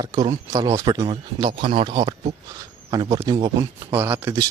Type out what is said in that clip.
करून चालू हॉस्पिटलमध्ये, दवाखाना आटपू आणि परत निघू आपण राहते दिशे.